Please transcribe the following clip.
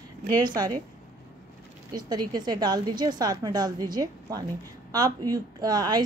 ढेर सारे इस तरीके से डाल दीजिए, साथ में डाल दीजिए पानी। आप आइस।